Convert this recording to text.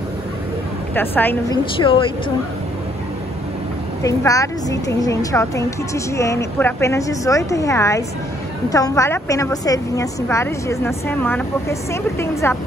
Que tá saindo 28. Tem vários itens, gente, ó. Tem kit higiene por apenas R$ 18. Então vale a pena você vir assim vários dias na semana, porque sempre tem